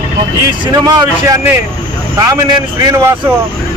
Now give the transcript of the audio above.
ఈ సినిమా విషయాన్ని కామినేని శ్రీనివాసు.